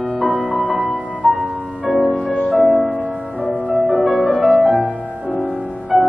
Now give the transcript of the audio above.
(no speech)